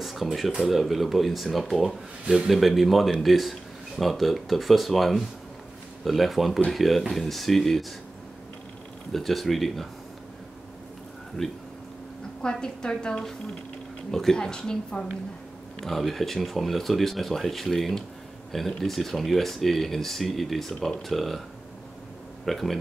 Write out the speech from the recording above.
Commercial pellet available in Singapore. There may be more than this. Now the first one, the left one put here, you can see is, just read it now. Read. Aquatic turtle food with hatchling formula. With hatchling formula. So this one is for hatchling, and this is from USA. You can see it is about recommended.